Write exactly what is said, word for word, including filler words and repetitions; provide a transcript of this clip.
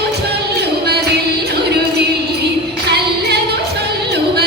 ചൊല്ലുവതില്ലൊരു കിള്ളി നല്ലതു. ചൊല്ലുവ.